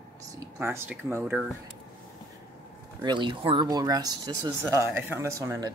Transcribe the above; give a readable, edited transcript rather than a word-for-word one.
Let's see, plastic motor. Really horrible rust. This was, I found this one in a